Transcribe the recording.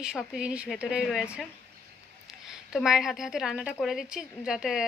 সব জিনিস ভেতরেই রয়েছে। তো মায়ের হাতে হাতে রান্নাটা করে দিচ্ছি, যাতে।